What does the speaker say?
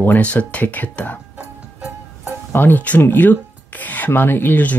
원해서 택했다. 아니 주님, 이렇게 많은 인류